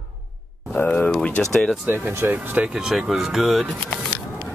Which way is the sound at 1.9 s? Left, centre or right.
Right.